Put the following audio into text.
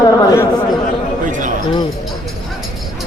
మరి.